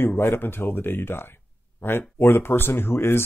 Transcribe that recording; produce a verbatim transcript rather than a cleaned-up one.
Right up until the day you die, right? Or the person who is